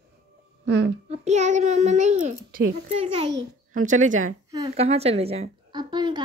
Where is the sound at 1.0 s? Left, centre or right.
Right.